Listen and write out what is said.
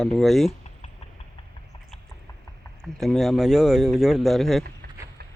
હોય. તમે આમાં જો, એવું જોરદાર છે.